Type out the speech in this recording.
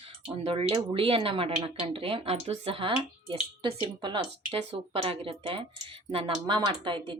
ಒಂದೊಳ್ಳೆ ಹುಳಿಯನ್ನು ಮಾಡೋಣ ಕಣ್ರಿ. ಅದು ಸಹ ಎಷ್ಟು ಸಿಂಪಲ್ಲು ಅಷ್ಟೇ ಸೂಪರಾಗಿರುತ್ತೆ. ನನ್ನಮ್ಮ ಮಾಡ್ತಾಯಿದ್ದಿದ್ದು.